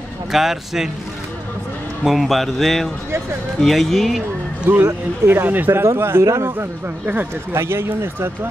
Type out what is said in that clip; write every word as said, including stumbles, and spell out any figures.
Cárcel, bombardeo, y allí Dura, hay una perdón, estatua. Durano. Deja que siga. Allí hay una estatua.